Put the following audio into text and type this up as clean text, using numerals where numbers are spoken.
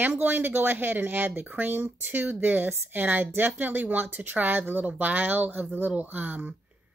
I'm going to go ahead and add the cream to this, and I definitely want to try the little vial of the little